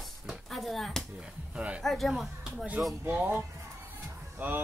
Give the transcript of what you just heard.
After that. Yeah. All right. All right, jump ball. Jump ball, JC. Jump ball.